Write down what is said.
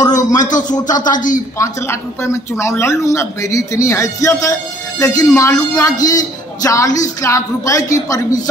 और मैं तो सोचा था कि 5 लाख रुपए में चुनाव लड़ लूंगा, मेरी इतनी हैसियत है, लेकिन मालूम हुआ कि 40 लाख रुपए की परमिशन।